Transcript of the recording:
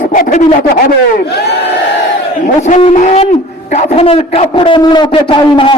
পথে বিলাতে হবে। মুসলমান কাফনের কাপড়ে মুড়াতে চাই না।